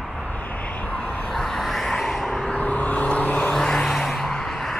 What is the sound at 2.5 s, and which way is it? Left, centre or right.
Vehicle, left.